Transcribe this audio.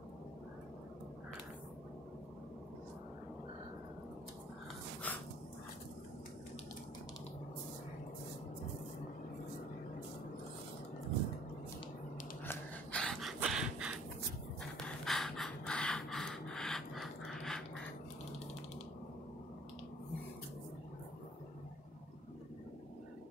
(no speech)